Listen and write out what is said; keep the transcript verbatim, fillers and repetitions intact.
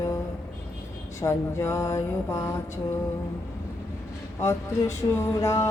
সঞ্জয় উবাচ। অত্র।